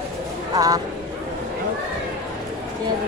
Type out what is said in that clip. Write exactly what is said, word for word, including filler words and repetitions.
Ah.